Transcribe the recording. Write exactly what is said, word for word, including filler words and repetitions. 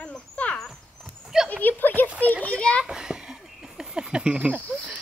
I'm a fat. If you put your feet here.